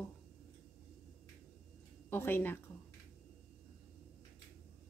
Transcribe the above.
Okay na ako.